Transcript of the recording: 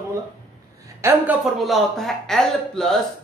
M का formula होता है L plus.